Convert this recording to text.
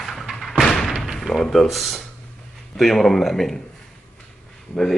Noodles. Ito yung room namin. Bali,